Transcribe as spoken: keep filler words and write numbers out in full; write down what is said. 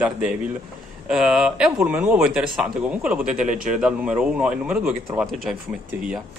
Daredevil. Uh, è un volume nuovo interessante, comunque lo potete leggere dal numero uno al numero due che trovate già in fumetteria.